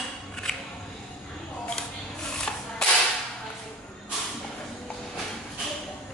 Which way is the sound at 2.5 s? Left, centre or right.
Centre.